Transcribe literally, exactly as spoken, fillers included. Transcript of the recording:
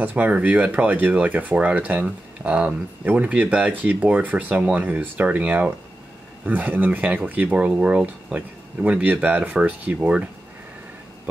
That's my review. I'd probably give it like a four out of ten. Um, it wouldn't be a bad keyboard for someone who's starting out in the, in the mechanical keyboard world. Like, it wouldn't be a bad first keyboard.